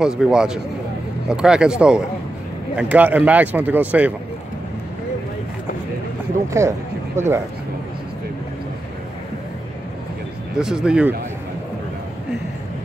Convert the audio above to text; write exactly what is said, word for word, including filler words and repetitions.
Supposed to be watching. A crackhead stole it, and got and Max went to go save him. He don't care. Look at that. This is the youth.